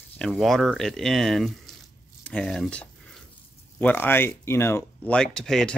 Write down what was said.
And water it in. And what I, like to pay attention